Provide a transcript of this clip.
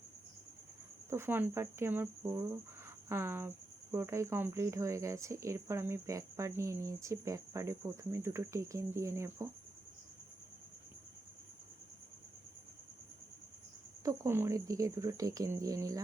তো ফ্রন্ট পার্টটি আমার পুরোটাই কমপ্লিট হয়ে গেছে। এরপর আমি ব্যাক পার্ট নিয়ে নিয়েছি। ব্যাক পার্টে প্রথমে দুটো টেকেন দিয়ে নেব। তো কোমরের দিকে দুটো টেকেন দিয়ে নিলাম।